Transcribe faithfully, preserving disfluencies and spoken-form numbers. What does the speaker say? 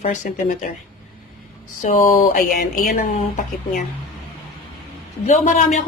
Four centimeter. So, ayan. Ayan ang takip niya. Though marami ako